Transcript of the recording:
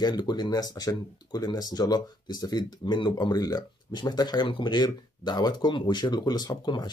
لكل الناس عشان كل الناس ان شاء الله تستفيد منه بأمر الله. مش محتاج حاجة منكم غير دعواتكم و share لكل أصحابكم.